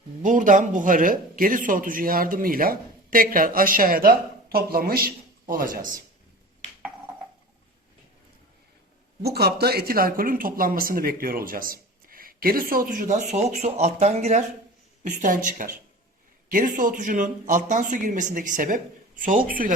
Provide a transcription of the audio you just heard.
Buradan buharı geri soğutucu yardımıyla tekrar aşağıya da toplamış olacağız. Bu kapta etil alkolün toplanmasını bekliyor olacağız. Geri soğutucuda soğuk su alttan girer, üstten çıkar. Geri soğutucunun alttan su girmesindeki sebep soğuk suyla